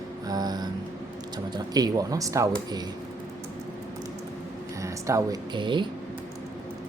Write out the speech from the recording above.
ကျွန်တော် A ပေါ့နော် start with A အဲ start with A.